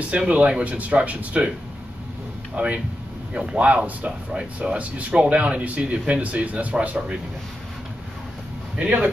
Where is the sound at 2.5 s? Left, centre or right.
Right.